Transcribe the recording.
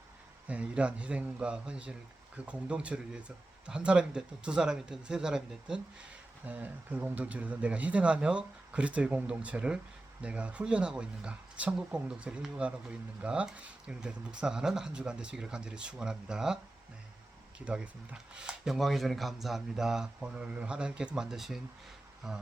이러한 희생과 헌신을 그 공동체를 위해서 한 사람이 됐든 두 사람이 됐든 세 사람이 됐든 그 공동체를 위해서 내가 희생하며 그리스도의 공동체를 내가 훈련하고 있는가, 천국 공동체를 훈련하고 있는가, 이런 데서 묵상하는 한 주간 되시기를 간절히 축원합니다. 네, 기도하겠습니다. 영광의 주님 감사합니다. 오늘 하나님께서 만드신